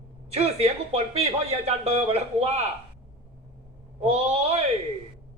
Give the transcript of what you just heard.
ชื่อเสียงกูป่นปี้เพราะเฮียอาจารย์เบอร์มาแล้วกูว่า โอ้ย